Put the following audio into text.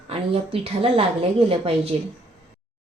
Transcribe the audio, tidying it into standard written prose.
आणि या पिठाला लागल्या गेलं पाहिजे.